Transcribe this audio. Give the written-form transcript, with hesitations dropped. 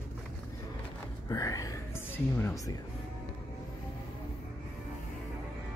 Alright, let's see what else they have.